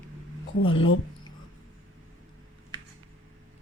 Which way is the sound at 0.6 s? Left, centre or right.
Left.